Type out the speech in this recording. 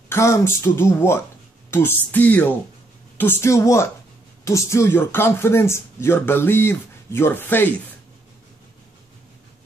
Comes to do what? To steal. To steal what? To steal your confidence, your belief, your faith.